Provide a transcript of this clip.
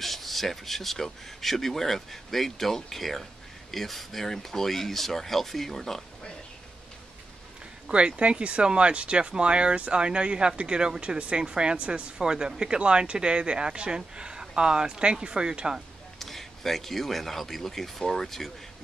San Francisco should be aware of. They don't care if their employees are healthy or not. Great. Thank you so much, Jeff Miars. I know you have to get over to the St. Francis for the picket line today, the action. Thank you for your time. Thank you, and I'll be looking forward to